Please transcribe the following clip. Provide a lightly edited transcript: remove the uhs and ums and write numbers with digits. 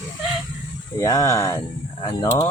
Yan. Ano?